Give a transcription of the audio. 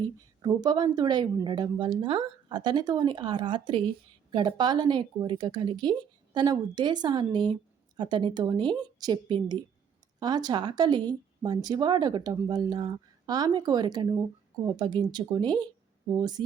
రూపవంతుడై ఉండడం వలన అతనితోని ఆ రాత్రి గడపాలనే కోరిక కలిగి తన ఉద్దేశాన్ని అతనితోని చెప్పింది. ఆ చాకలి మంచివాడగటం వలన ఆమె కోరికను కోపగించుకుని, ఓసి.